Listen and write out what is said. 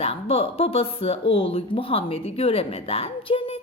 Babası oğlu Muhammed'i göremeden cennet.